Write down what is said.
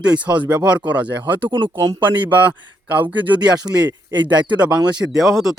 এই সস ব্যবহার করা যায়। হয়তো কোনো কোম্পানি বা কাউকে যদি আসলে এই দায়িত্বটা বাংলাদেশে দেওয়া হতো।